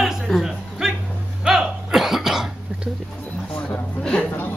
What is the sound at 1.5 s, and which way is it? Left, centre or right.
Cough, centre.